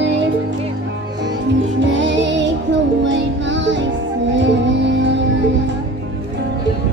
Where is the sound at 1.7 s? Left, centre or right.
Right.